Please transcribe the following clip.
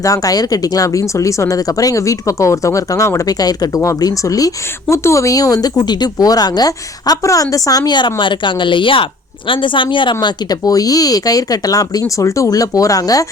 தான் கயிறு கட்டிக்கலாம் அப்படின்னு சொல்லி சொன்னதுக்கப்புறம் எங்கள் வீட்டு பக்கம் ஒருத்தவங்க இருக்காங்க, அவங்கள்ட்ட போய் கயிறு கட்டுவோம் அப்படின்னு சொல்லி முத்துவையும் வந்து கூட்டிகிட்டு போகிறாங்க. அப்புறம் அந்த சாமியார் அம்மா இருக்காங்க இல்லையா, அந்த சாமியார் அம்மா கிட்ட போய் கயிறு கட்டலாம் அப்படின்னு சொல்லிட்டு உள்ளே போகிறாங்க.